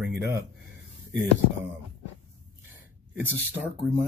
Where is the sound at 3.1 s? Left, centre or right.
Centre.